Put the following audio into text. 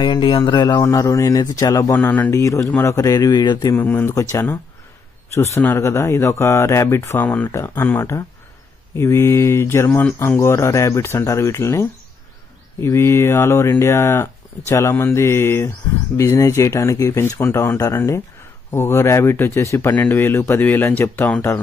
అండి, అందరూ ఎలా ఉన్నారు? నేనైతే చాలా బాగున్నానండి. ఈరోజు మరొక రేరు వీడియోతో మేము ముందుకు వచ్చాను. చూస్తున్నారు కదా, ఇది ఒక ర్యాబిట్ ఫామ్ అన్నమాట. ఇవి German angora rabbits అంటారు వీటిని. ఇవి ఆల్ ఓవర్ ఇండియా చాలామంది బిజినెస్ చేయడానికి పెంచుకుంటూ ఉంటారండి. ఒక ర్యాబిట్ వచ్చేసి 12,000 10,000 అని చెప్తూ ఉంటారు.